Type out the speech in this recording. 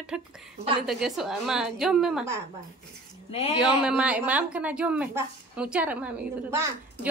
ᱴᱷᱟᱹᱠᱩᱨ᱾ ᱩᱱᱤ ᱫᱚ ᱜᱮᱥᱚᱜᱼᱟ᱾ ᱢᱟ, ᱡᱚᱢ ᱢᱮ ᱢᱟ᱾ ᱵᱟᱝ, ᱵᱟᱝ᱾ ᱡᱚᱢ ᱢᱮ ᱢᱟ, ᱮᱢᱟᱢ ᱠᱟᱱᱟ, ᱡᱚᱢ ᱢᱮ᱾ ᱵᱟᱝ᱾ ᱢᱚᱪᱟ ᱨᱮ ᱮᱢᱟᱭ ᱢᱮ ᱜᱤᱫᱽᱨᱟᱹ᱾ ᱵᱟᱝ᱾